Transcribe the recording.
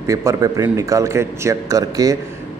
Paper पे print निकाल के चेक करके।